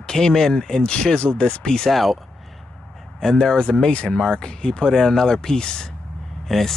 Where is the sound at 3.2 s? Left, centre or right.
Centre.